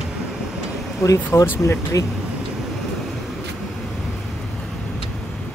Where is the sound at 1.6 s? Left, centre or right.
Left.